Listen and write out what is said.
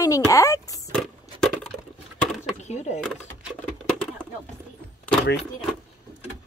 Finding eggs? These are cute eggs. No, no, stay down.